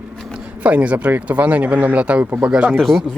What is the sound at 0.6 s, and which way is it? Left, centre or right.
Speech, right.